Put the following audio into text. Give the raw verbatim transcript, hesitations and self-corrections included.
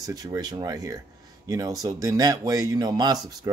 Situation right here. You know, so then that way, you know, my subscribers.